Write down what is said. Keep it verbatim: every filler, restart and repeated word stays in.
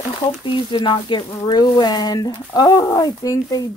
I hope these did not get ruined. Oh, I think they